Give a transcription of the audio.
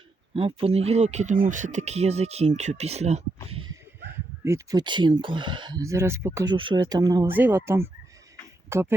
А в понеділок, я думаю, все-таки я закінчу після відпочинку. Зараз покажу, що я там навозила. Там капець.